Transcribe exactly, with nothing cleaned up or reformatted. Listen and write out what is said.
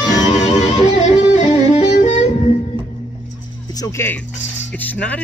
It's okay. It's not.